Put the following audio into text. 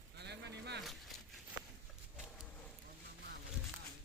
มาแล้วมานี่มา